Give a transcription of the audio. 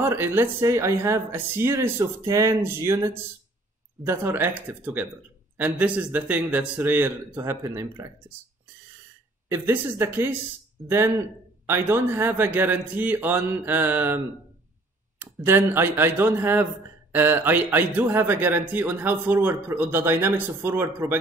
Let's say I have a series of tanh units that are active together. And this is the thing that's rare to happen in practice. If this is the case, then I don't have a guarantee on, then I don't have, I do have a guarantee on how forward, the dynamics of forward propagation.